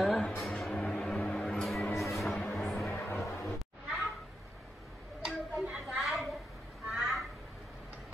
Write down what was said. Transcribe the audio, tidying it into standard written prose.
Ha? Tutulog ka na agad? Ha?